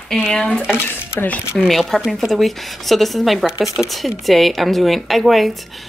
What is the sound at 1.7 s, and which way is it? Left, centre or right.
A woman's voice, centre.